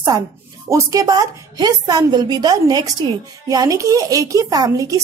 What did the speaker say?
सन। उसके बाद his son will be the next king, यानी कि ये एक ही फैमिली की।